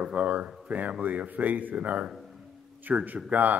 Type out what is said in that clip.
Of our family of faith in our Church of God.